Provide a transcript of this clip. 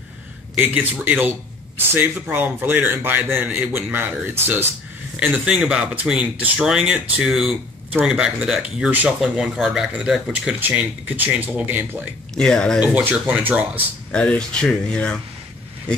It'll save the problem for later, and by then it wouldn't matter. It's just, and the thing about between destroying it to throwing it back in the deck, you're shuffling one card back in the deck, which could change the whole gameplay. Yeah, of what your opponent draws. That is true, you know.